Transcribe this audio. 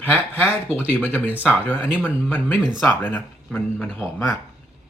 แพะปกติมันจะเหม็นสาบใช่ไหมอันนี้มันไม่เหม็นสาบเลยนะ มันหอมมาก